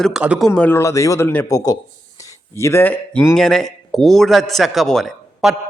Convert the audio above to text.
അതുക്കും മേളിലുള്ള ദൈവതുല്യനെ പൊക്കും. ഇത് ഇങ്ങനെ കൂഴച്ചക്ക പോലെ.